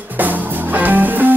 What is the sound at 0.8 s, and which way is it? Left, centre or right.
Music, right.